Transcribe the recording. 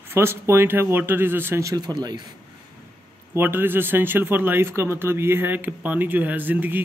First point है water is essential for life. Water is essential for life का मतलब ये है कि पानी जो है ज़िंदगी।